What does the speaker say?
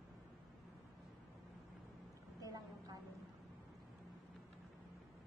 Okay lang yung kanin.